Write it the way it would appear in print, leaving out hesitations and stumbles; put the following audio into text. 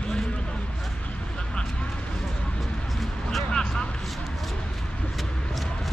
Zapraszam.